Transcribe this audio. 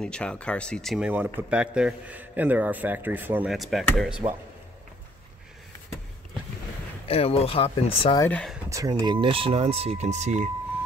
Any child car seats you may want to put back there, and there are factory floor mats back there as well. And we'll hop inside, turn the ignition on so you can see